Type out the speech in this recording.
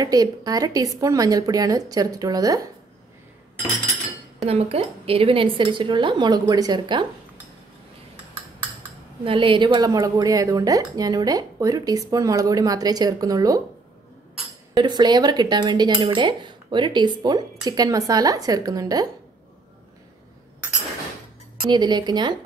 അര ടീസ്പൂൺ മഞ്ഞൾപ്പൊടിയാണ് ചേർത്തിട്ടുള്ളത്. നമുക്ക് എരിവിനനുസരിച്ചിട്ടുള്ള മുളക് പൊടി ചേർക്കാം. നല്ല എരിവുള്ള മുളക് പൊടി ആയതുകൊണ്ട് ഞാനിവിടെ 1 ടീസ്പൂൺ മുളക് പൊടി മാത്രമേ ചേർക്കുന്നുള്ളൂ. ഒരു ഫ്ലേവർ കിട്ടാൻ വേണ്ടി ഞാനിവിടെ 1 ടീസ്പൂൺ ചിക്കൻ മസാല ചേർക്കുന്നുണ്ട്. ഇനി ഇതിലേക്ക് ഞാൻ